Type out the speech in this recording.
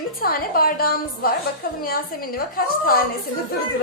Bir tane bardağımız var. Bakalım Yasemin Liva kaç tanesini durdurabilir?